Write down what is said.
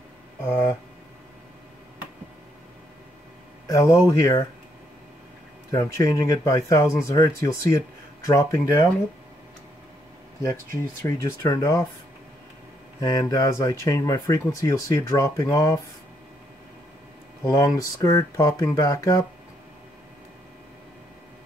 LO here, I'm changing it by thousands of hertz, you'll see it dropping down. The XG3 just turned off. And as I change my frequency, you'll see it dropping off along the skirt, popping back up.